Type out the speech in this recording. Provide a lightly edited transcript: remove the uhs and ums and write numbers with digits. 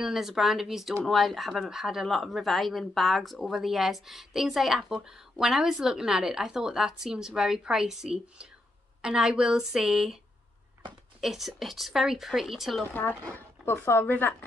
Island is a brand, if you don't know, I have had a lot of River Island bags over the years, things like that. But when I was looking at it, I thought that seems very pricey. And I will say it's very pretty to look at, but for River